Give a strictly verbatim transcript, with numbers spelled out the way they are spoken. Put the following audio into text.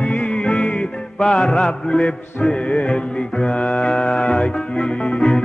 παραβλέψε λιγάκι.